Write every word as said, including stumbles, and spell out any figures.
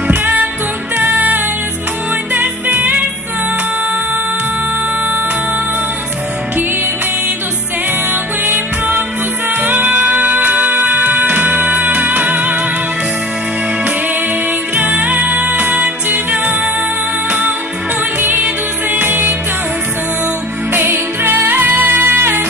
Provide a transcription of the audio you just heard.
Pra contar as muitas bênçãos que vem do céu em profusão. Em gratidão, unidos em canção, em gratidão.